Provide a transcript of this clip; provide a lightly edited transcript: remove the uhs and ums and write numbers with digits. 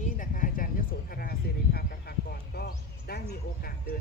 นี้นะคะอาจารย์ยโสธราสิริภาประภากรก็ได้มีโอกาสเดิน